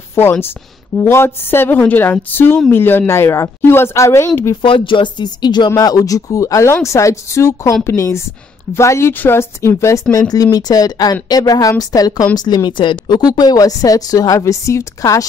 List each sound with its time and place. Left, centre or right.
0.1 s a woman's voice: left
4.6 s speech: left
5.8 s speech: left
10.1 s a woman's voice: left
12.4 s speech: left
13.3 s a woman's voice: left